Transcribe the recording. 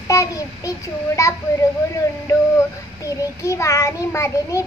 విప్పి చూడ పురుగులుండు, పిరికి వాని మదిని.